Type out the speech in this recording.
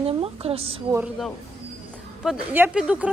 Нема кросвордів. Я піду.